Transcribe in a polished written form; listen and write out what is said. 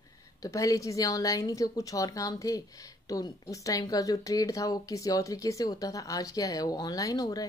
तो पहले चीज़ें ऑनलाइन ही थी, कुछ और काम थे, तो उस टाइम का जो ट्रेड था वो किसी और तरीके से होता था। आज क्या है, वो ऑनलाइन हो रहा है।